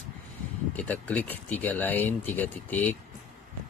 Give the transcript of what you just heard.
Kita klik tiga line, tiga titik.